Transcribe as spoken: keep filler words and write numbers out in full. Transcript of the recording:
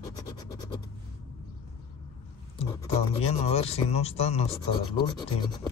Y también a ver si no están hasta el último.